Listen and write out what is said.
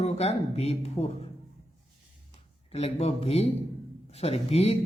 কার? V4। এটা লিখবো V, sorry, V।